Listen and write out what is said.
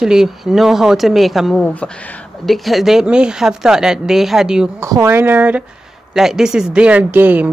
Know how to make a move, because they may have thought that they had you cornered, like this is their game.